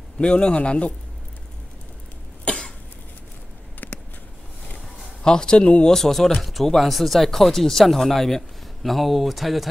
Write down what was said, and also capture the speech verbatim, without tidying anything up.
没有任何难度。好，正如我所说的，主板是在靠近线头那一边，然后拆着拆。